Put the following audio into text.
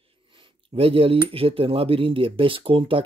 Vedeli, že ten labyrint je bezkontaktný.